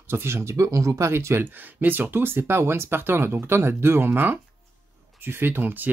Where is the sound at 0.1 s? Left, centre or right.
Right.